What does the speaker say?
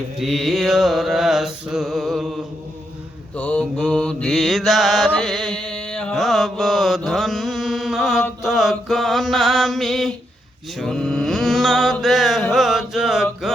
প্রিয় রাসূল, তবু দিদারে হব ধন্য তখন আমি শূন্য দেহ যখন।